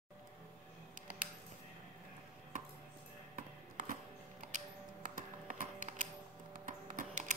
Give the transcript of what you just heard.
(no speech)